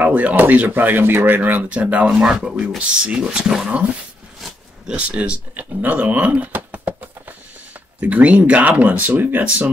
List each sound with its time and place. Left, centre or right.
0.0 s speech: right
4.8 s speech: centre